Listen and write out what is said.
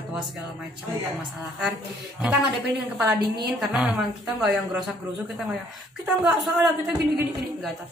Segala macam mempermasalahkan. Kita ngadepin dengan kepala dingin karena memang kita nggak yang gerosak-gerosok, kita nggak yang kita nggak salah, kita gini gini gini, nggak.